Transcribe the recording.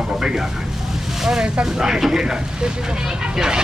我要举开。来，起来。